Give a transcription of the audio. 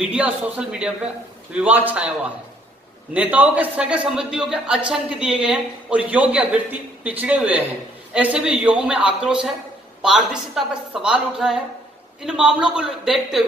Media और social media पर विवाद छाया हुआ है। नेताओं के सगे संबंधियों के अच्छे अंक दिए गए हैं और योग्य अभ्यर्थी पिछड़े हुए हैं। ऐसे में युवाओं में आक्रोश है, पारदर्शिता पर सवाल उठ रहा है। इन मामलों को देखते हुए।